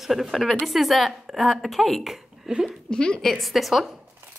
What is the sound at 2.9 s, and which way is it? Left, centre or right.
Speech, centre.